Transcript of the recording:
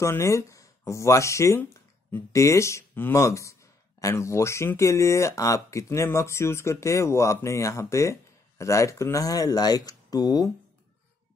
One is washing dash mugs, and washing के लिए आप कितने मग्स यूज करते हैं वो आपने यहाँ पे राइट करना है, लाइक 2।